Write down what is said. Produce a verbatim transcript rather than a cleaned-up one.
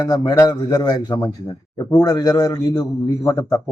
మేడారం రిజర్వాయర్కి సంబంధించింది. ఎప్పుడు కూడా రిజర్వాయర్ నీళ్లు నీటి మట్టం తక్కువ.